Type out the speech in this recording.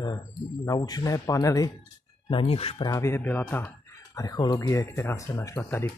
Naučné panely, na nichž právě byla ta archeologie, která se našla tady.